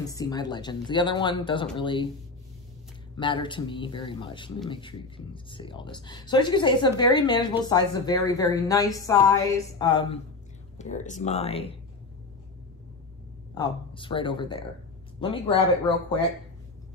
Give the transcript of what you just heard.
See my legends. The other one doesn't really matter to me very much. Let me make sure you can see all this. So as you can see, it's a very manageable size. It's a very, very nice size. Where is my, oh, it's right over there. Let me grab it real quick.